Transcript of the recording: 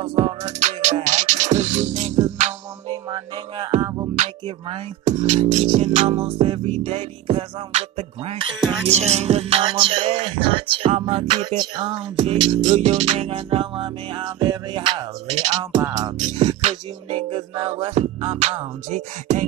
All the nigga hate. 'Cause you niggas know me, my nigga, I will make it rain. Each and almost every day because I'm with the grind. And you niggas know I'm bad. I'ma keep it on G. Do you niggas know I mean? I'm very holy, I'm Bobby. 'Cause you niggas know what I'm on G. And